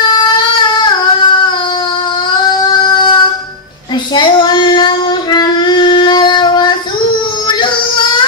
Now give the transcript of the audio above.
أشهد أن محمدا رسول الله.